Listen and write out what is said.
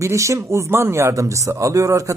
Bilişim uzman yardımcısı alıyor arkadaşlar.